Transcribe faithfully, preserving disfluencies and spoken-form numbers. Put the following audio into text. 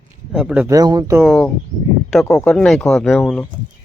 આપણે ભેહું તો ટકો કરી નાખ્યો આ ભેહુંનો.